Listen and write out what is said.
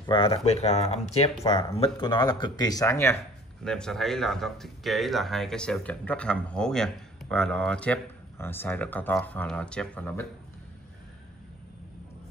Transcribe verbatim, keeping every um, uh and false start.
Và đặc biệt là âm chép và âm mic của nó là cực kỳ sáng nha. Anh em sẽ thấy là nó thiết kế là hai cái cell chỉnh rất hầm hố nha. Và loa chép uh, size rất là to, và loa chép và loa mic.